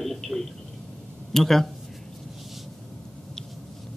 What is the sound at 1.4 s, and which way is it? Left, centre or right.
Speech, centre.